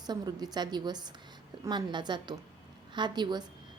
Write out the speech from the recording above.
समृद्धीचा दिवस मानला जातो. हा दिवस.